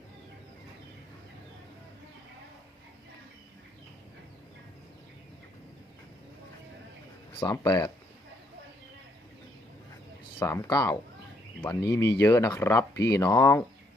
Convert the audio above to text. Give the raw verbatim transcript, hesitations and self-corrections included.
สามแปด สามเก้า วันนี้มีเยอะนะครับพี่น้อง